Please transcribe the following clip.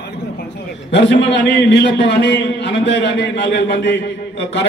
నరసింహ కానీ, నీలప్ప కానీ, అనంతయ్య కానీ 4-5 మంది.